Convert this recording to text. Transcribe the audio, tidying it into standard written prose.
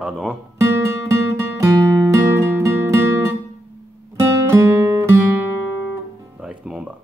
Pardon. Directement bas.